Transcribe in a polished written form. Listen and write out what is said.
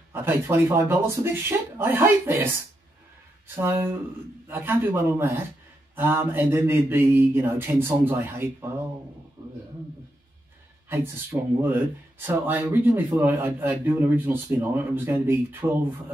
I paid $25 for this shit. I hate this. So I can't do one on that. And then there'd be, you know, 10 songs I hate. Well, hate's a strong word. So I originally thought I'd do an original spin on it. It was going to be 12